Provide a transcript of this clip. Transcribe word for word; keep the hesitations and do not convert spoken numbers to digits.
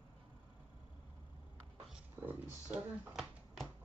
Brody Sutter.